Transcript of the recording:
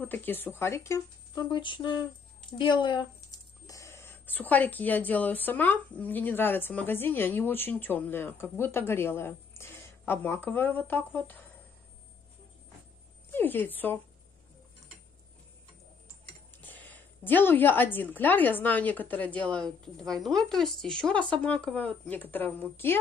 Вот такие сухарики обычные, белые. Сухарики я делаю сама. Мне не нравятся в магазине, они очень темные, как будто горелые. Обмакиваю вот так вот. И в яйцо. Делаю я один кляр. Я знаю, некоторые делают двойной, то есть еще раз обмакивают, некоторые в муке.